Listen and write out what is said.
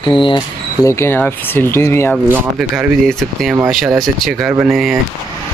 नहीं है, लेकिन आप फैसिलिटीज़ भी आप वहाँ पे घर भी देख सकते हैं। माशाअल्लाह से अच्छे घर बने हैं।